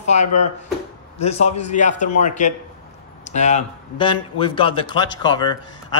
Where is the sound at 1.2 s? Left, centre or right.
Centre.